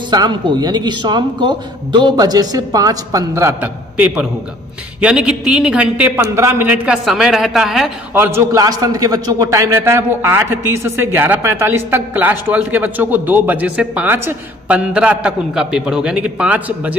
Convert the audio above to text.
शाम को, यानी कि शाम को 2 बजे से 5:15 तक पेपर होगा, यानी कि 3 घंटे 15 मिनट का समय रहता है। और जो क्लास 10th के बच्चों को टाइम रहता है वो 8:30 से 11:45 तक, क्लास 12th के बच्चों को 2 बजे से 5:15 तक उनका पेपर होगा, यानी कि 5 बजे।